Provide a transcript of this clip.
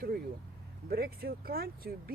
Брексіл кальцію.